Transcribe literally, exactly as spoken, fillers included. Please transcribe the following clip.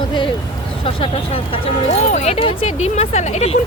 মধ্যে শসা টসা, কাঁচামরিচ। ও, এটা হচ্ছে ডিম মশলা। এটা কোন?